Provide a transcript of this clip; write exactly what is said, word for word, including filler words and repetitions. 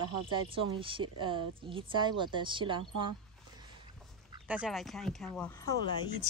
然后再种一些呃移栽我的西兰花。大家来看一看，我后来一。